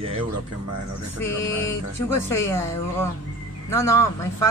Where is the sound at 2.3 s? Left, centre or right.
Centre.